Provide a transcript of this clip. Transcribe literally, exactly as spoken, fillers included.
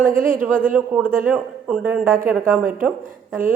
ആണെങ്കിൽ ഇരുപതിൽ കൂടുതൽ ഉണ്ട ഉണ്ടാക്കിയെടുക്കാൻ പറ്റും. നല്ല.